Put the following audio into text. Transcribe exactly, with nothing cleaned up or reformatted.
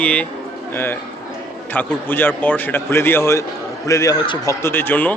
ঠাকুর পূজার পর সেটা খুলে দেওয়া হয়ে খুলে দেওয়া হচ্ছে ভক্তদের জন্য।